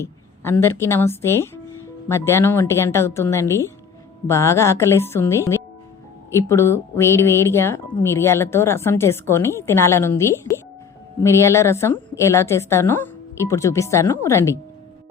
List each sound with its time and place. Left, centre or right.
0.0 s speech: centre